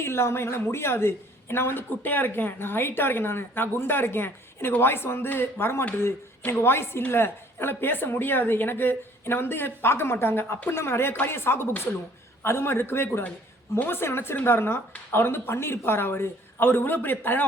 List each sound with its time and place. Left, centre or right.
0.0 s a woman's voice: left